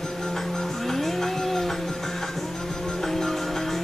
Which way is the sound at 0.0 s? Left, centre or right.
Centre.